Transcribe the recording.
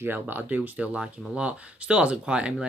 But I do still like him a lot. Still hasn't quite emulated.